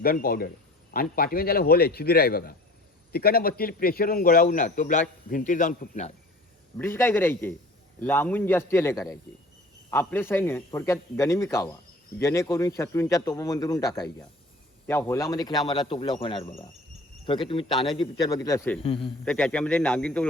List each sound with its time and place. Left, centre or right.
0.0 s a man's voice: left
6.7 s a man's voice: centre